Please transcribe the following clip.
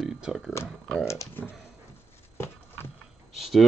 Tucker. All right. Still.